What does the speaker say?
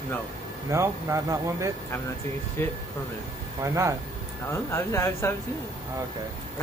No. No? Not one bit? I have not seen shit from it. Why not? I just haven't seen it. Okay.